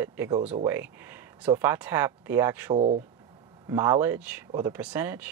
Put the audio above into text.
It goes away. So if I tap the actual mileage or the percentage,